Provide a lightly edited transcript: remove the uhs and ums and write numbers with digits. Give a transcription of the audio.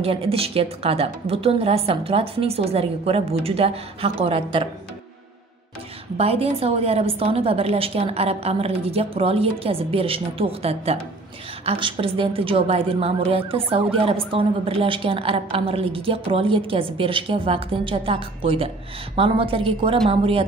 Idishga tiqadi. Butun rasm. Turatovning so'zlariga ko'ra, bu juda haqoratdir. Bayden Saudiya Arabistoni va Birlashgan Arab Amirligiga qurol yetkazib berishni to'xtatdi. AQSh prezidenti Jo Bayden ma'muriyati Saudiya Arabistoni va Birlashgan Arab Amirligiga qurol yetkazib berishga vaqtincha taqiq qo'ydi. Ma'lumotlarga ko'ra, ma'muriyat.